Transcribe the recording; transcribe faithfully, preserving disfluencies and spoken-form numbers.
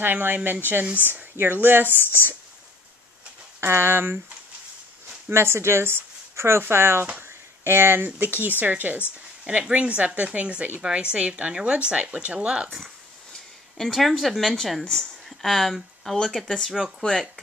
Timeline mentions, your list, um, messages, profile, and the key searches. And it brings up the things that you've already saved on your website, which I love. In terms of mentions, um, I'll look at this real quick.